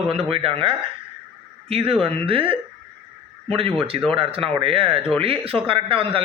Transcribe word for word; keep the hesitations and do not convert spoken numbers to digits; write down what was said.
வந்து போயிட்டாங்க. இது வந்து முடிஞ்சு போச்சு இதோட அர்ச்சனாவுடைய ஜோலி. ஸோ கரெக்டாக வந்து.